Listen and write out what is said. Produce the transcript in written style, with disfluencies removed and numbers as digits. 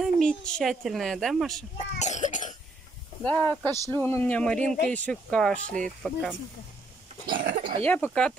Замечательная, да, Маша? Да, кашлюн у меня, Маринка еще кашляет пока. А я пока